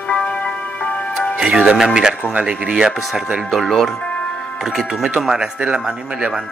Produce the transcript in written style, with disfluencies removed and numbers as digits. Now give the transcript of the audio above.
Y ayúdame a mirar con alegría a pesar del dolor, porque tú me tomarás de la mano y me levantarás.